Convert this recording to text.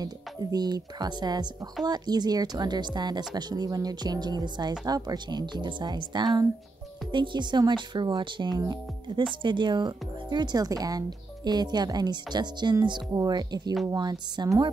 The process a whole lot easier to understand, especially when you're changing the size up or changing the size down. Thank you so much for watching this video through till the end. If you have any suggestions or if you want some more